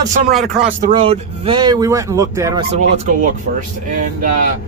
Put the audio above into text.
Some right across the road. We went and looked at them. I said, well, let's go look first. And